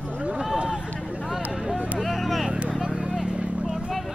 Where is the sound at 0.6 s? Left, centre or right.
Right.